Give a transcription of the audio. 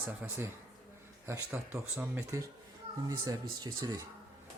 Məsafəsi 80-90 metr. İndi isə biz keçirik.